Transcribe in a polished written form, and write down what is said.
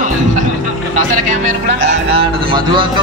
ලස්සන කෑම යන පුළුවන්. කාටද මధు අක්කා?